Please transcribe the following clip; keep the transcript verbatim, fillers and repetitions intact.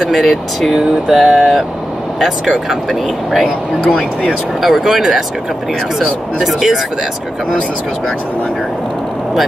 Submitted to the escrow company, right? Well, we're going to the escrow. Oh, we're going to the escrow company now. This goes- this So this is goes back- for the escrow company. Most of this goes back to the lender.